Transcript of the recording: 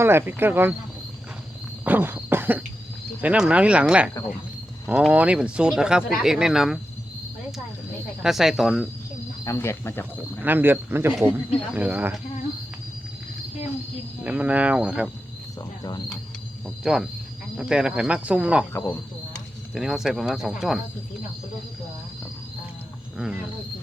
แหละปิดแก๊สก่อน ใส่น้ำมะนาวที่หลังแหละ ครับผม อ๋อ นี่เป็นสูตรนะครับ กุ๊กเอกแนะนำ ถ้าใส่ตอน น้ำเดือดมันจะขมนะ น้ำเดือดมันจะขม เอออ่ะ น้ำมะนาวนะครับ สองจ้อนครับ สองจ้อน ตั้งแต่ละไผ่มักซุ่มเนาะ ครับผม ทีนี้เขาใส่ประมาณสองจ้อน ครับ อืม